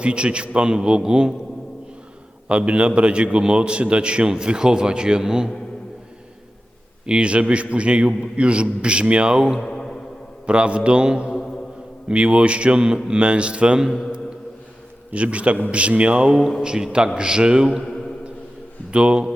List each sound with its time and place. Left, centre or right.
0.0 s a man's voice: centre
2.5 s a man's voice: centre
7.0 s a man's voice: centre
9.6 s a sound: centre
10.4 s a man's voice: centre
15.1 s a man's voice: right
17.8 s a sound: centre
18.9 s a man's voice: centre